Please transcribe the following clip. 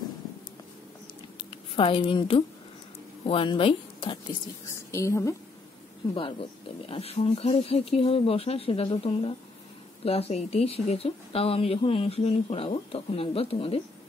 5 into 1/36, এইভাবে বার করতে হবে। আর সংখ্যা রেখায় কীভাবে বসায় সেটা তো তোমরা ক্লাস 8-এই শিখেছো, তাও আমি যখন অনুশীলনী করাবো তখন একবার তোমাদের।